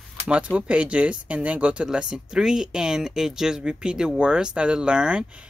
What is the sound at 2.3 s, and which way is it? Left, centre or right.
Speech, centre.